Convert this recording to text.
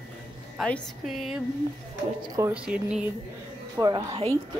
Ice cream, which of course you need for a hike.